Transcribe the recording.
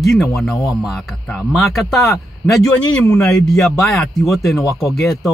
Wengine wanaoa maakataa. Maakataa, najua nyinyi mna idea baya ati wote ni wako ghetto.